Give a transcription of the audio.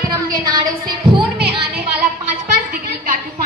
के नारे से खून में आने वाला 5-5 डिग्री का तूफान।